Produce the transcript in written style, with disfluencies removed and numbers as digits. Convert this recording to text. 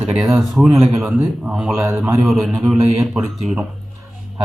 கிடையாது. அது சூழ்நிலைகள் வந்து அவங்கள அது மாதிரி ஒரு நிகழ்வில் ஏற்படுத்திவிடும்.